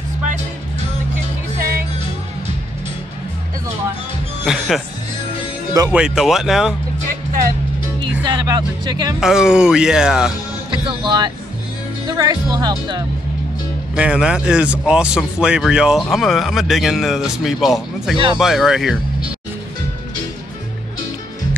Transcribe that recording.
Spicy. The kick he's saying is a lot. But wait, the what now? The kick that he said about the chicken. Oh yeah. It's a lot. The rice will help though. Man, that is awesome flavor, y'all. I'm gonna dig into this meatball. I'm gonna take a little bite right here.